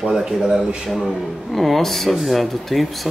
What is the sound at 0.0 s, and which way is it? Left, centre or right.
Speech, centre.